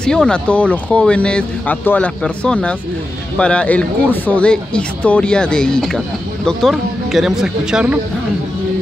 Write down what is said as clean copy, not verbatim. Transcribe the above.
A todos los jóvenes, a todas las personas para el curso de Historia de Ica. Doctor, queremos escucharlo.